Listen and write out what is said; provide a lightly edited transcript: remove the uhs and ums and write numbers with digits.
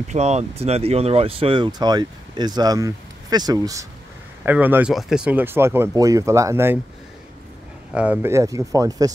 Plant to know that you're on the right soil type is thistles. Everyone knows what a thistle looks like. I won't bore you with the Latin name. But yeah, if you can find thistles.